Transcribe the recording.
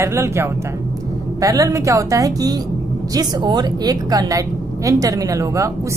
Parallel क्या होता है? पैरेलल में क्या होता है कि जिस ओर एक का एन टर्मिनल होगा उस।